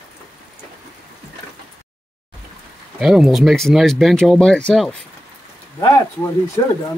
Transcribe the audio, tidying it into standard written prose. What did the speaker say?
That almost makes a nice bench all by itself. That's what he should have done.